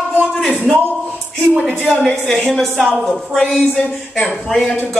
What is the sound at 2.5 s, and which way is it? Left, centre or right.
A woman's voice, centre.